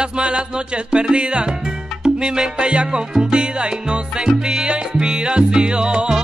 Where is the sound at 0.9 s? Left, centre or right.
Right.